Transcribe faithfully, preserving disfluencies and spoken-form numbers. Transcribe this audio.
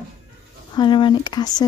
Hyaluronic acid.